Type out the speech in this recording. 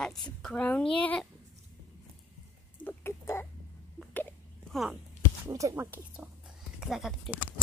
That's grown yet. Look at that. Look at it. Hold on. Let me take my case off because I gotta do.